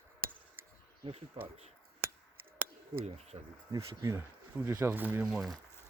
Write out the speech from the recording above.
Nie przypalić. Chuj ją strzelił. Nie przeklinaj. Tu gdzieś ja zgubiłem moją.